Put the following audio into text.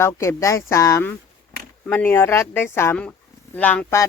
เราเก็บได้สาม มณีรัตน์ได้สามลังป้า